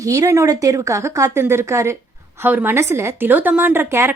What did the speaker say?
ஹீரோயினோட தேர்வுக்காக காத்திருந்திருக்காரு. அவர் மனசுல திலோத்தமான்ற கேரக்டர்.